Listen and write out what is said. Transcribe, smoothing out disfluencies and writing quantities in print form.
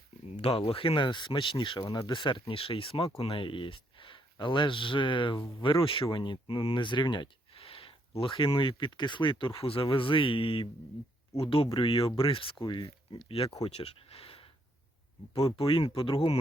Да, лохина смачніша, вона десертніший смак у неї є. Але ж в вирощуванні, ну, не зрівнять. Лохину і підкисли, торфу завези, і удобрюй, і обризкуй, як хочеш. По-другому.